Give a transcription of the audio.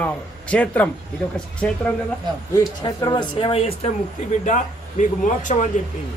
క్షేత్రం, ఇది ఒక క్షేత్రం కదా, ఈ క్షేత్రంలో సేవ చేస్తే ముక్తి బిడ్డ, మీకు మోక్షం అని చెప్పింది.